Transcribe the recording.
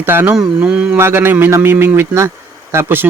Ano, nung umaga na yun, may namimingwit na. Tapos yung